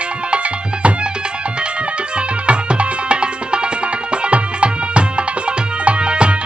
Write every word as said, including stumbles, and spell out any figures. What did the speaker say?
(no speech)